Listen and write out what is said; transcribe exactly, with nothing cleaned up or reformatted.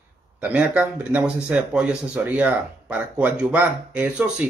También acá brindamos ese apoyo y asesoría para coadyuvar, eso sí.